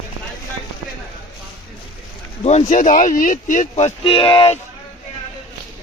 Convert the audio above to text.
210, 20, 30, 35.